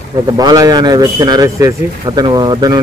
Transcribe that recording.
ఒక బాలయ్య అనే వ్యక్తిని అరెస్ట్ చేసి అతని వద్ద నుండి.